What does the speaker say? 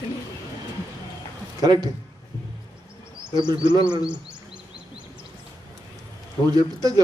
Correct. రేపు మీ పిల్లల్ని అడుగు, నువ్వు చెప్తే.